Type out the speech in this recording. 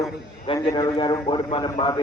గంజి రవి గారు, బోడిపాలెం బాబీ.